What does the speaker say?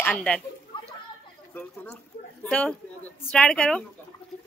अंदर। तो स्टार्ट करो।